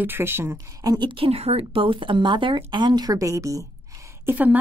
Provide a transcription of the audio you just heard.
Nutrition, and it can hurt both a mother and her baby. If a